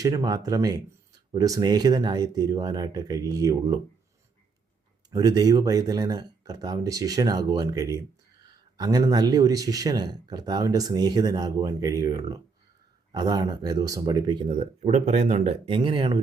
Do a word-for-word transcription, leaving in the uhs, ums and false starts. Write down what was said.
ശിഷ്യന് മാത്രമേ ഒരു സ്നേഹിതനായി തീരുവാനായിട്ട് കഴിയുകയുള്ളൂ. ഒരു ദൈവ പൈതലിന് കർത്താവിന്റെ ശിഷ്യനാകുവാൻ കഴിയും. അങ്ങനെ നല്ല ഒരു ശിഷ്യന് കർത്താവിന്റെ സ്നേഹിതനാകുവാൻ കഴിയുകയുള്ളൂ. അതാണ് വേദപുസ്തകം പഠിപ്പിക്കുന്നത്. ഇവിടെ പറയുന്നുണ്ട്, എങ്ങനെയാണ്.